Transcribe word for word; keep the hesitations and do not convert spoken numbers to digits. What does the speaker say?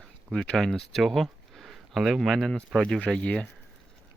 Звичайно, з цього, але в мене насправді вже є.